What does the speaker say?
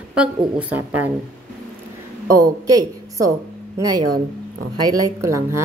Pag-uusapan. Okay, so ngayon, oh, highlight ko lang ha.